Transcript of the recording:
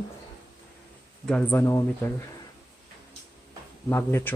Galvanometer, magnetron.